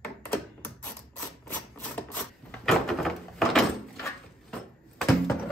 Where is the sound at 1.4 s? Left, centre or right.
Centre.